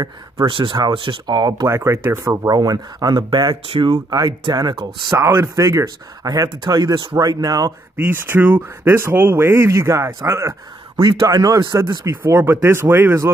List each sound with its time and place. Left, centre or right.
0.0 s speech: right
1.7 s speech: right
2.5 s speech: right
5.1 s speech: right
5.6 s speech: right
7.9 s speech: right
11.0 s speech: right
12.4 s speech: right